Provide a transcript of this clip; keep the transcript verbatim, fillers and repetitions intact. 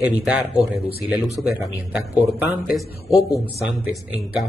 Evitar o reducir el uso de herramientas cortantes o punzantes en caso.